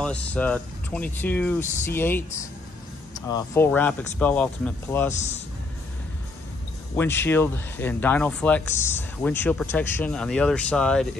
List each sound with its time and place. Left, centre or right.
0.0 s speech: centre
5.1 s speech: centre
7.0 s speech: centre